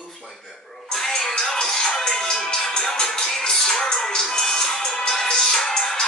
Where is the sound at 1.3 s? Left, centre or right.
Left.